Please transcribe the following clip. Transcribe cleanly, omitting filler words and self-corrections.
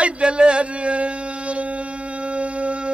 Deler.